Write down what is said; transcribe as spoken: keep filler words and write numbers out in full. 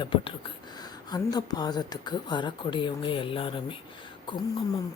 பட்டிருக்கு. அந்த பாதத்துக்கு வரக்கூடியவங்க எல்லாருமே குங்குமம்.